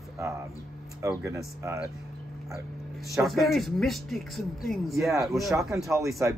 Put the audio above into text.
Oh goodness, There's various mystics and things. Yeah, well, Shakuntali Sai.